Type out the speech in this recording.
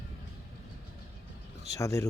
ছাদের।